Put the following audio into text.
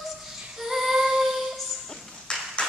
Place.